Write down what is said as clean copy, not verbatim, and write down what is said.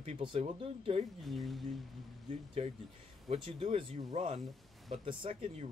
People say, well, don't target, don't target. What you do is you run, but the second you